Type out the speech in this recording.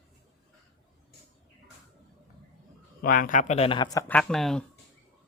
วางทับไปเลยนะครับ สักพักหนึ่ง